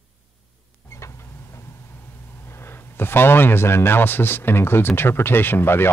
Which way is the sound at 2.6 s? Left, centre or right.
Left.